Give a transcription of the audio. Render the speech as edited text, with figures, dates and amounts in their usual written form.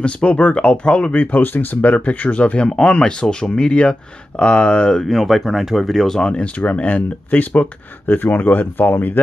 Spielberg. I'll probably be posting some better pictures of him on my social media. You know, Viper9 Toy Videos on Instagram and Facebook, if you want to go ahead and follow me.